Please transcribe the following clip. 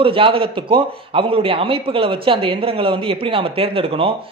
ஜாதகத்துக்கும் அவங்களுடைய அமைப்புகளை வச்சு அந்த எந்திரங்களை வந்து எப்படி நாம தேர்ந்தெடுக்கணும்.